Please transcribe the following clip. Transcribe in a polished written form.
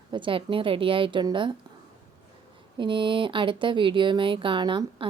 അപ്പോൾ ചട്നി റെഡിയായിട്ടുണ്ട്. ഇനി അടുത്ത വീഡിയോയുമായി കാണാം.